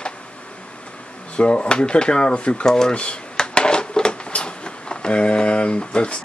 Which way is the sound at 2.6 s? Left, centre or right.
Centre.